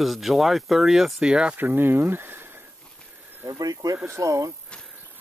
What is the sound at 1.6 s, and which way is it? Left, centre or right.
Speech, right.